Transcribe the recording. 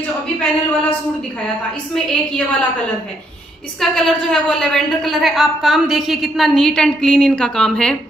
जो अभी पैनल वाला सूट दिखाया था इसमें एक ये वाला कलर है, इसका कलर जो है वो लेवेंडर कलर है। आप काम देखिए कितना neat and clean इनका काम है।